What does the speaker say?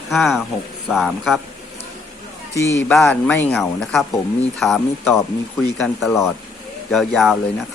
563 ครับ ที่บ้านไม่เหงานะครับผมมีถามมีตอบมีคุยกันตลอด ยาวๆเลยนะ